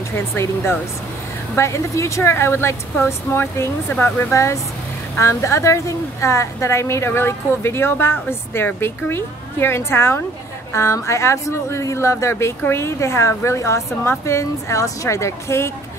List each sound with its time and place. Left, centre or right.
1.5 s a woman's voice: left